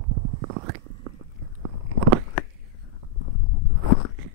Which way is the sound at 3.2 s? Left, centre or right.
Left.